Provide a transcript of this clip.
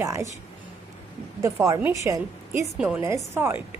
Charge, the formation is known as salt.